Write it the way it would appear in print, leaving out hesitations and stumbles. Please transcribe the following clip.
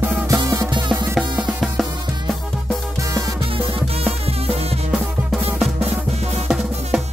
(no speech)